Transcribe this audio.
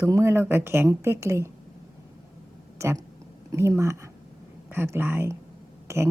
ถุงมือเราก็แข็งเป๊กเลย จับหิมะ คักหลายแข็ง